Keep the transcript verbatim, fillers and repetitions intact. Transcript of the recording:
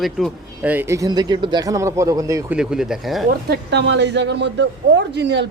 একটু এখান থেকে একটু দেখান, আমরা পরে ওখান থেকে খুলে খুলে দেখাই। হ্যাঁ, প্রত্যেকটা মাল এই জায়গার মধ্যে অরিজিনাল।